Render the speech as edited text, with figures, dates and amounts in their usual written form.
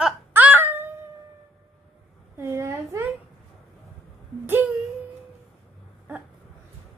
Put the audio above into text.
11. Ding.